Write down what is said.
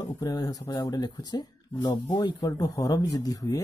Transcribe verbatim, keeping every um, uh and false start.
ଉପରେ ସପୋଜ ଆଉ ଗୋଟେ ଲେଖୁଛେ, ଲବ ଇକ୍ୱାଲ୍ ଟୁ ହର ବି ଯଦି ହୁଏ।